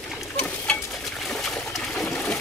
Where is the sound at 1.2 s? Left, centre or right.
Centre.